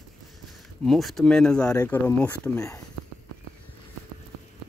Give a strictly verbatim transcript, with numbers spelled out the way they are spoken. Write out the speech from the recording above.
मुफ्त में नज़ारे करो, मुफ्त में।